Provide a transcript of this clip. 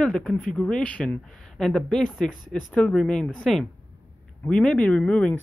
The configuration and the basics still remain the same. We may be removing